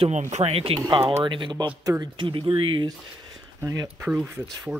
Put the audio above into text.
Cranking power, anything above 32 degrees. I got proof it's 4.